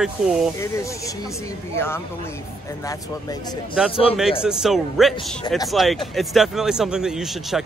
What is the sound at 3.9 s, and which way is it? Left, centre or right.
Speech, centre.